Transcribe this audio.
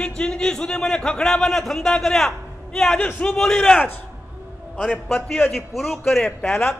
જિંદગી સુધી મને ખખડાવવાના ધંધા કર્યા, એ આજે શું બોલી રહ્યા છે? અને પતિ હજી પૂરું કરે પહેલા.